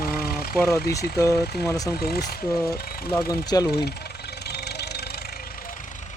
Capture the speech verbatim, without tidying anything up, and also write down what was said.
परवा दिवशी तर तुम्हाला सांगतो ऊस लागण चालू होईल.